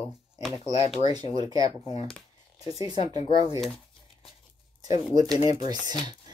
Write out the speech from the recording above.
In a collaboration with a Capricorn. To see something grow here. With an Empress.